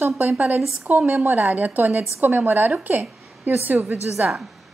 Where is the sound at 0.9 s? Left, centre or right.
Right.